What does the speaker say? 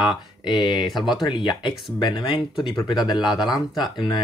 Salvatore Elia, ex Benevento, di proprietà dell'Atalanta, un